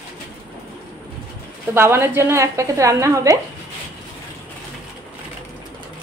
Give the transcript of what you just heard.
তো বাবানের জন্য এক প্যাকেট রান্না হবে।